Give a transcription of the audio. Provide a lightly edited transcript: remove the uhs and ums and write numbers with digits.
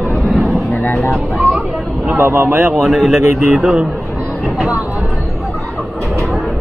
Nalalapad. Ano ba mamaya kung ano ilagay dito?